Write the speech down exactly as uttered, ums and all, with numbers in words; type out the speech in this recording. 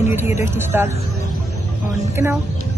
Minütige durch die Stadt. Und genau.